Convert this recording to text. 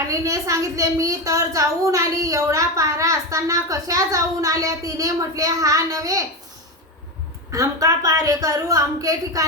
राणीने सांगितले, मी तर जाऊन आली, एवढा पहारा असताना कशा जाऊन आल्या? तिने म्हटले, हा नव्हे, अमका पहारेकरू अमके ठिकाणी.